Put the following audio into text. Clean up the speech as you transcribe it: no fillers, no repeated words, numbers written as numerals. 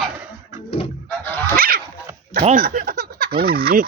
Lan! Oğlum niye?